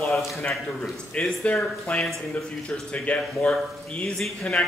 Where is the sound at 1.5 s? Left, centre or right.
Centre.